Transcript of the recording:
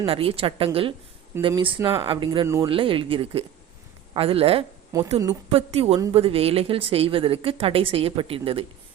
நிறைய சட்டங்கள் இந்த மிஸ்னா அப்படிங்கிற நூலில் எழுதியிருக்கு. அதில் மொத்தம் 39 வேலைகள் செய்வதற்கு தடை செய்யப்பட்டிருந்தது.